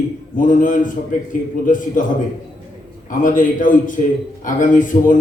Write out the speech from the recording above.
মনোনয়ন সাপেক্ষে প্রদর্শিত হবে। আমাদের এটাও ইচ্ছে আগামী সুবর্ণ।